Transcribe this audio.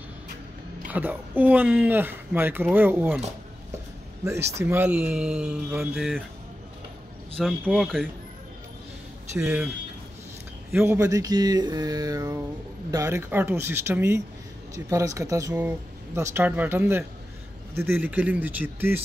ښه، دا oven، microwave oven د استعمال باندې ځان پوه کړئ چې یو خو په دې کې direct auto system یي چې فرض که تاسو دا start button دی، دې ته یې لیکلي هم دي چې 30.